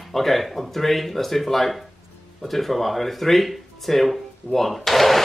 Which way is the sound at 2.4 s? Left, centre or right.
Centre.